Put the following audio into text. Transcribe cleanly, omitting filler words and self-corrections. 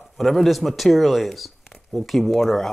Whatever this material is, will keep water out.